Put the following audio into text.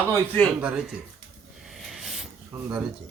সুন্দর হয়েছে, সুন্দর হয়েছে।